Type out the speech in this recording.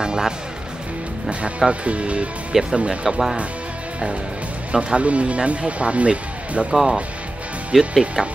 างรัด นะครับก็คือเปรียบเสมือนกับว่า รองเท้ารุ่นนี้นั้นให้ความหนึบแล้วก็ ยึดติดกับ